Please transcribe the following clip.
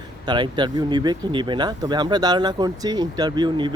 তারা ইন্টারভিউ নিবে কি নিবে না। তবে আমরা ধারণা করছি ইন্টারভিউ নিবে।